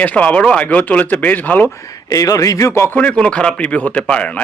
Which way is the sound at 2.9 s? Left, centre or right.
Left.